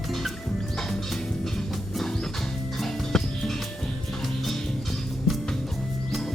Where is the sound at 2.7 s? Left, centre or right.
Centre.